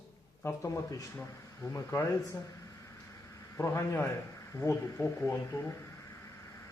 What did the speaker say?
Автоматично вмикається, проганяє воду по контуру.